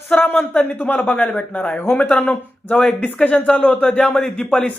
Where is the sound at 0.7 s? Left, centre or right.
Left.